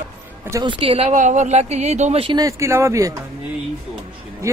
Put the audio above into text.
अच्छा, उसके अलावा ओवरलॉक के यही दो मशीन है, इसके अलावा भी है? यही दो मशीन है।